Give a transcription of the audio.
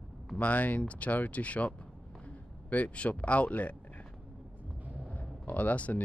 Mind charity shop, vape shop outlet. Oh, that's a new.